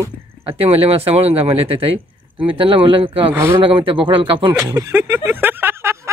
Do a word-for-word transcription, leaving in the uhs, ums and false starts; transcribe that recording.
ते म्हणले मला सांभाळून जा म्हणले ते ताई. तुम्ही त्यांना म्हणलं का घाबरू नका, मग त्या बोकडाला कापून खाऊ.